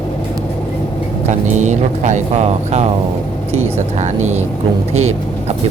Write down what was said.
ตอนนี้รถไฟก็เข้าที่สถานีกรุงเทพอภิ